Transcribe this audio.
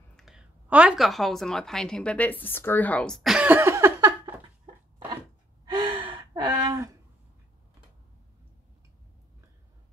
I've got holes in my painting, but that's the screw holes.